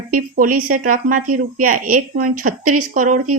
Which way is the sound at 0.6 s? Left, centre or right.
Right.